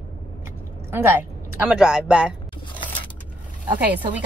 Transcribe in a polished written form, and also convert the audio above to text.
Okay, I'm gonna drive. Bye. Okay, so we